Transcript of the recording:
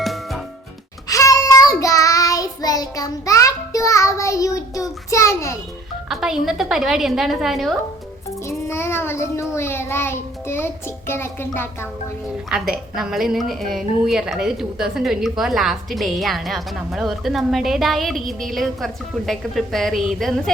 Hello guys, welcome back to our YouTube channel. അപ്പൊ ഇന്നത്തെ പരിപാടി എന്താണ് സാനു? ഇന്ന് നമ്മൾ ന്യൂ ഇയർ ആയിട്ട് ചിക്കൻ ഒക്കെ ഉണ്ടാക്കാൻ പോണില്ല. അതെ, നമ്മൾ ഇന്ന് ന്യൂ ഇയർ, അതായത് 2024 ലാസ്റ്റ് ഡേ ആണ്. അപ്പം നമ്മൾ ഓർത്ത് നമ്മുടേതായ രീതിയിൽ കുറച്ച് ഫുഡൊക്കെ പ്രിപ്പയർ ചെയ്ത് ഒന്ന്.